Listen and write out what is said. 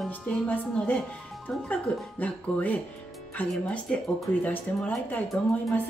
にしていますので、とにかく学校へ励まして送り出してもらいたいと思います。